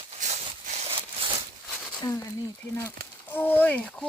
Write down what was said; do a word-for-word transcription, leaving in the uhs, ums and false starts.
เอออันนี้พี่น้องโอ้ย